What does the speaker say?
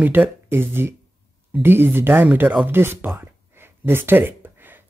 Meter is the D is the diameter of this bar, this stirrup.